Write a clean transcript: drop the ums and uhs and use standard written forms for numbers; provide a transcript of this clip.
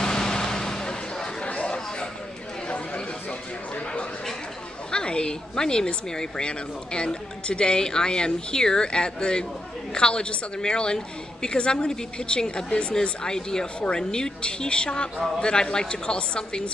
Hi, my name is Mary Branum, and today I am here at the College of Southern Maryland because I'm going to be pitching a business idea for a new tea shop that I'd like to call Something's